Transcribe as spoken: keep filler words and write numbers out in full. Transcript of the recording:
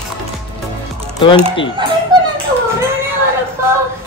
Twenty.